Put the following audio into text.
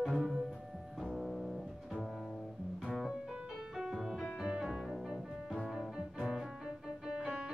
(no speech)